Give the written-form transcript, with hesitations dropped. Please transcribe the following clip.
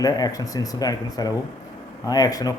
Action സീൻസും കാണിക്കുന്ന സ്ഥലവും ആ ആക്ഷനൊക്കെ.